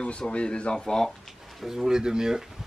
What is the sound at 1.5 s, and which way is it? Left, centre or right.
Speech, centre.